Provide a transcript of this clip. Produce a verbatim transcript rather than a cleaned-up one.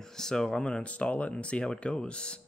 So I'm gonna install it and see how it goes.